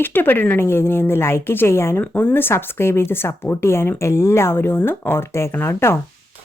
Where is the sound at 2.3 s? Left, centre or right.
Left.